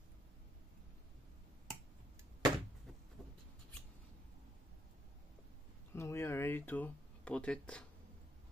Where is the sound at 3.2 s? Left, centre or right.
Centre.